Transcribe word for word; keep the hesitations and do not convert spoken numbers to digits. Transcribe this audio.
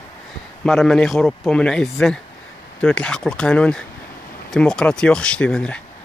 مرة ماني أوروبا من عزن دولة الحق والقانون ديمقراطية وخش تيبان راه.